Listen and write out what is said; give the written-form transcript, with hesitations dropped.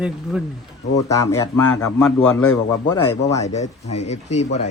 เลขรุ่น โทรตามแอดมากับมาด่วนเลยบอกว่าบ่ได้บ่ไหวเดี๋ยวให้ FC บ่ได้